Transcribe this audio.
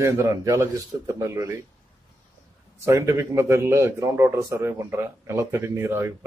Rajendran, geologist, Tirunelveli. Scientific மெத்தடில் ground water survey பண்ணுறேன், நிலத்தடி நீர் ஆய்வு.